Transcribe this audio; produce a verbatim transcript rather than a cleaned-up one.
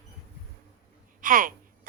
হ্যাঁ।